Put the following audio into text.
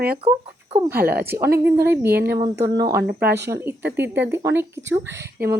আমিও খুব খুব খুব ভালো আছি। অনেকদিন ধরে বিয়ের নেমন্তন্ন, অন্নপ্রাশন ইত্যাদি ইত্যাদি অনেক কিছু নেমন্তন্ন।